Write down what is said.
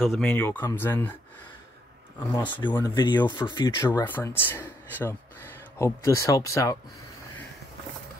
Until the manual comes in. I'm also doing a video for future reference, so hope this helps out.